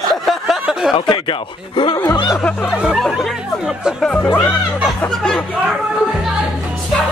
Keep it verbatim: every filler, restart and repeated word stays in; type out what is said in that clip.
Okay, go.